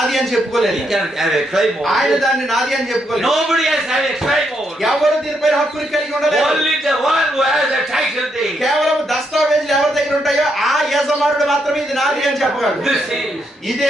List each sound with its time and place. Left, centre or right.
0.0 s a man's voice: centre